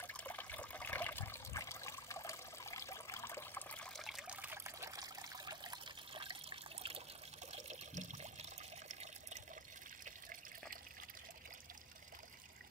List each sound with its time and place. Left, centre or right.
0.0 s water: centre; by 9.4 s right